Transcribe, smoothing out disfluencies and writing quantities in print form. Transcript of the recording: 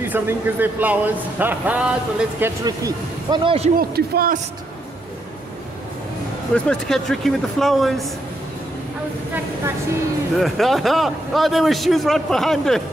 Something because they're flowers. So let's catch Rikki. Oh no, she walked too fast. We're supposed to catch Rikki with the flowers. I was distracted by shoes. Oh, there were shoes right behind her.